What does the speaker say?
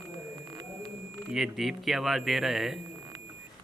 ये दीप की आवाज़ दे रहा है।